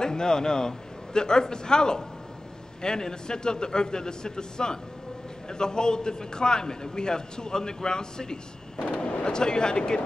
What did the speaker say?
No, no. The earth is hollow. And in the center of the earth, there's the center sun. There's a whole different climate, and we have two underground cities. I tell you how to get